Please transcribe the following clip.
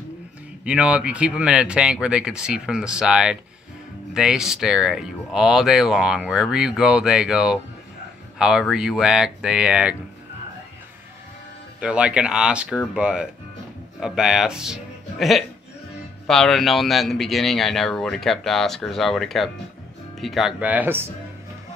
You know, if you keep them in a tank where they could see from the side, they stare at you all day long. Wherever you go, they go. However you act, they act. They're like an Oscar, but a bass. If I would have known that in the beginning, I never would have kept Oscars. I would have kept peacock bass.